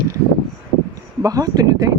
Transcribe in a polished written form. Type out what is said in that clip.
Багато людей.